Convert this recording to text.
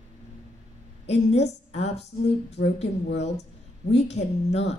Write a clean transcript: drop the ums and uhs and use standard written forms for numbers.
In this absolute broken world, we cannot